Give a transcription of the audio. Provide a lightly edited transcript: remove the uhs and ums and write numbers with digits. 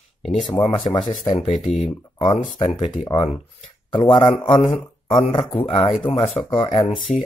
Ini semua masing-masing standby di on, standby di on. Keluaran on regu A itu masuk ke NC.